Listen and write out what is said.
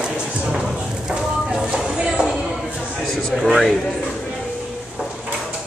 This is great.